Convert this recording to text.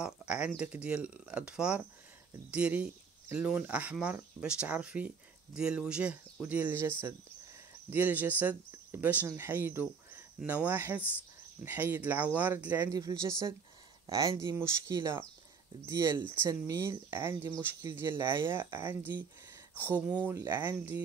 عندك ديال الاظفار ديري لون أحمر باش تعرفي ديال الوجه وديال الجسد. ديال الجسد باش نحيدو النواحس، نحيد العوارض اللي عندي في الجسد. عندي مشكلة ديال التنميل، عندي مشكل ديال العياء، عندي خمول، عندي.